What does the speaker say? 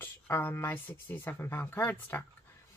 on my 67 pound cardstock.